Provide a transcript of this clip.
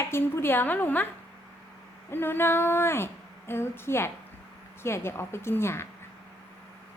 กินผู้เดียวมาลูกมา หนูน้อย เออเครียด เครียดอยากออกไปกินหญ้า